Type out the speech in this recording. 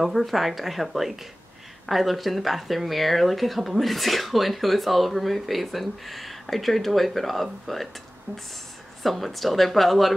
For a fact, I looked in the bathroom mirror like a couple minutes ago and it was all over my face, and I tried to wipe it off, but it's somewhat still there. But a lot of